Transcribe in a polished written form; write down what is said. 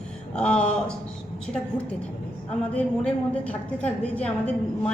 সেটা ঘুরতে থাকবে, আমাদের মনের মধ্যে থাকতে থাকবে যে আমাদের।